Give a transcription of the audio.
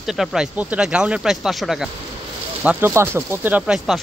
প্রত্যেকটা প্রাইস, প্রত্যেকটা গাউনের প্রাইস 500 টাকা, মাত্র 500, প্রত্যেকটা প্রাইস 500।